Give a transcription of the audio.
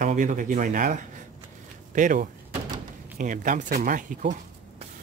Estamos viendo que aquí no hay nada, pero en el dumpster mágico.